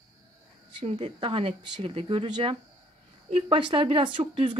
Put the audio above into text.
Şimdi daha net bir şekilde göreceğim. İlk başlar biraz çok düzgün.